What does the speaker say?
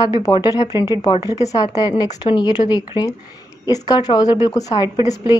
भी बॉर्डर है, printed border के साथ है। नेक्स्ट वन ये जो देख रहे हैं, इसका ट्राउज़र बिल्कुल साइड पर डिस्प्ले।